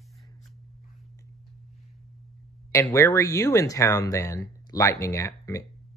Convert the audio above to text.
And where were you in town then? Lightning at me.